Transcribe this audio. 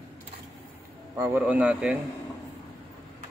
Power on natin.